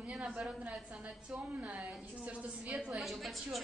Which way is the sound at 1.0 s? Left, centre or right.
Centre.